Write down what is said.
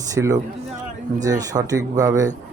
ছিল যে সঠিকভাবে।